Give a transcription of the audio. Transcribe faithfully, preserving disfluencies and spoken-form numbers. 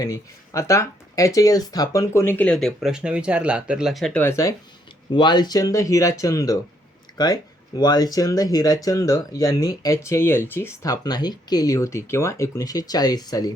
आता H A L स्थापन कोणी केले होते प्रश्न विचारला तर लक्षात ठेवायचा आहे वालचंद हिराचंद. काय? वालचंद हिराचंद यांनी एच ए एलची स्थापनाही केली होती. केव्हा? एकोणीसशे चाळीस साली.